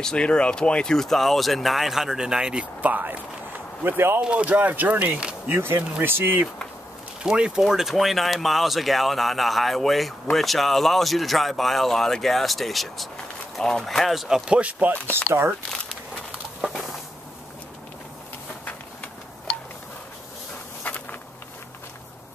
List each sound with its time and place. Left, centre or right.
0.0 s speech: centre; by 4.2 s right
4.2 s speech: centre
5.6 s speech: right
7.2 s speech: centre
20.8 s insect: left